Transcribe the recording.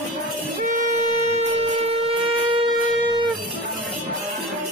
(no speech)